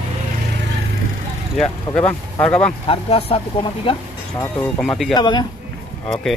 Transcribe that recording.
Ya, oke Bang. Harga Bang? Harga 1,3. 1,3. Ya, Bang ya. Oke.